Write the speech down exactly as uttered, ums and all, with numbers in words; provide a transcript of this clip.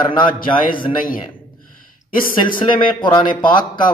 करना जायज़ नहीं है। इस सिलसिले में कुरान पाक का।